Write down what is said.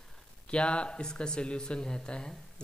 क्या इसका सोल्यूशन रहता है?